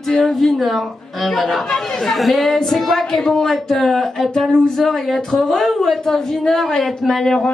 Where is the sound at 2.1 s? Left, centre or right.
Centre.